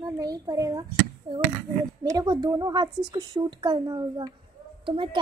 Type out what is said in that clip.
नहीं पड़ेगा। मेरे को दोनों हाथ से इसको शूट करना होगा। तो मैं।